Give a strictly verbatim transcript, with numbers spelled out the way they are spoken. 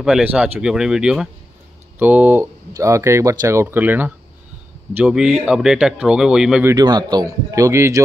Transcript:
पहले से आ चुकी है अपनी वीडियो में, तो आके एक बार चेकआउट कर लेना। जो भी अपडेट ट्रैक्टर होंगे वही मैं वीडियो बनाता हूँ, क्योंकि जो।